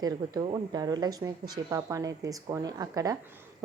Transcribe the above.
తిరుగుతూ ఉంటాడు. లక్ష్మీ ఖుషి పాపాని తీసుకొని అక్కడ.